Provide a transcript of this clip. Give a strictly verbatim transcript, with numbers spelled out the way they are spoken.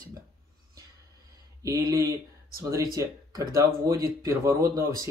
Себя. Или, смотрите, когда вводит первородного в